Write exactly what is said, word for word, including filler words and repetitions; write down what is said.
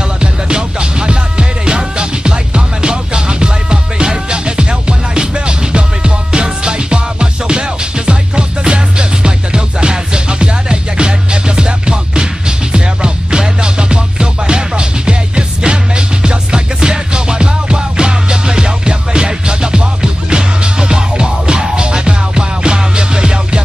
Iller than the Joker. I'm not mediocre, like I'm in Boca. I'm flavor behavior is ill when I spill. Don't be funk juice like Bar Marshall Bill. Cause I cause disasters like the Dukes of Hazzard. I'll shatter your head if you step punk. Zero, without the funk superhero. Yeah, you scare me, just like a scarecrow. I bow, wow, wow, yippee, yo, yippee, yay to the funk. Wow, wow, wow. I bow, wow, wow, yippee, yo, yippee.